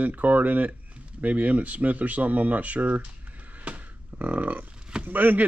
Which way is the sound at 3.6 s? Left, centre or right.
Right.